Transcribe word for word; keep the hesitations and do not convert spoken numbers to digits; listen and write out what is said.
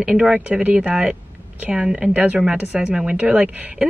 Indoor activity that can and does romanticize my winter. Like in